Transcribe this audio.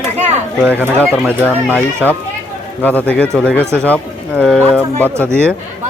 তো এখানে গাতার মধ্যে আর নাই সাপ, গাতা থেকে চলে গেছে সাপ বাচ্চা দিয়ে।